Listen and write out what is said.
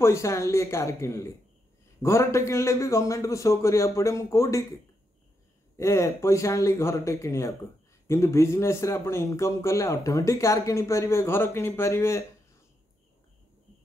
ପଇସା ଆଣିଲି, ଏ କାର୍ କିଣିଲି। ଘରଟେ କିଣିଲେ ବି ଗଭର୍ଣ୍ଣମେଣ୍ଟକୁ ଶୋ କରିବାକୁ ପଡ଼େ, ମୁଁ କେଉଁଠି ପଇସା ଆଣିଲି ଘରଟେ କିଣିବାକୁ। କିନ୍ତୁ ବିଜନେସରେ ଆପଣ ଇନକମ୍ କଲେ ଅଟୋମେଟିକ୍ କାର୍ କିଣିପାରିବେ, ଘର କିଣିପାରିବେ।